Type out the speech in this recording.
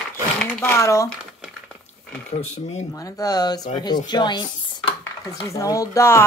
Show me the bottle. Glucosamine. One of those for his joints, because he's an old dog.